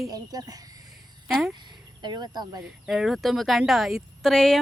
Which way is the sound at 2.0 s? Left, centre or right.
Right.